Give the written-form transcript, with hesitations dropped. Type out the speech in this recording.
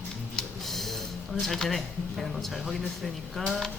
아무튼 잘 되네. 되는 거 잘 확인했으니까.